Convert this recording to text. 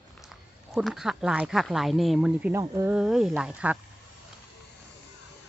คนคักหลายคักหลายแน่มื้อนี้พี่น้องเอ้ยหลายคัก